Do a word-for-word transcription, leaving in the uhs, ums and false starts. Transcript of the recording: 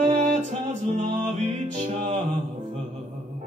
Let us love each other.